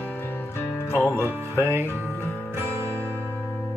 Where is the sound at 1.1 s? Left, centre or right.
Right.